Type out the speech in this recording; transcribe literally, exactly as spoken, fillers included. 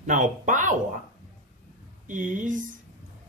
Now, power is